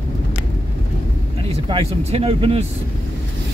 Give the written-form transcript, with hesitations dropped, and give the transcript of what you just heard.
I need to buy some tin openers.